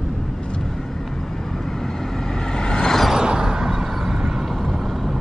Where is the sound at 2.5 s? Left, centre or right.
Left.